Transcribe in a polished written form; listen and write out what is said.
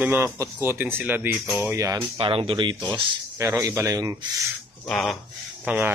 May mga kutkutin sila dito, yan, parang Doritos, pero iba lang yung pangalan.